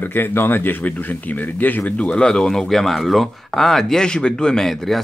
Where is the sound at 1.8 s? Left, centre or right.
Centre.